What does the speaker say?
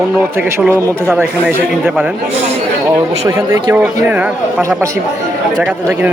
15 থেকে 16-র মধ্যে তারা এখানে এসে কিনতে পারেন। অবশ্য এখান থেকে কেউ কিনে না, পাশাপাশি জায়গাতে কিনে।